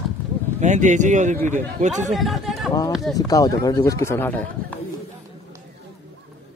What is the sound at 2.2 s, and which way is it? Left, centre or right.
Speech, centre.